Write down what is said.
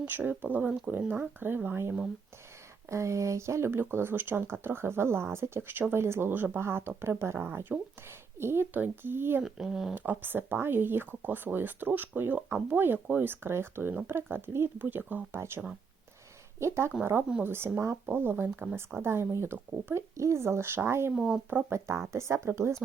Іншою половинкою накриваємо. Я люблю, коли згущенка трохи вилазить, якщо вилізло дуже багато, прибираю. І тоді обсипаю їх кокосовою стружкою або якоюсь крихтою, наприклад, від будь-якого печива. І так ми робимо з усіма половинками. Складаємо їх докупи і залишаємо пропитатися приблизно.